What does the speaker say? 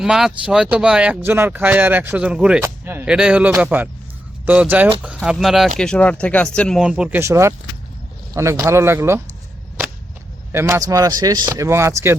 মাছ হয়তো বা একজন আর খায় আর 100 জন ঘুরে, এটাই হলো ব্যাপার। তো যাই হোক, আপনারা কেশরহাট থেকে আসছেন, মোহনপুর কেশরহাট, অনেক ভালো লাগলো। মাছ মারা শেষ এবং আজকে।